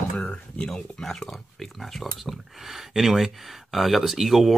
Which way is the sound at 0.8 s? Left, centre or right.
Centre.